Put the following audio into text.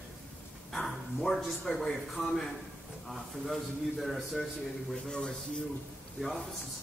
More just by way of comment, for those of you that are associated with OSU, the Office of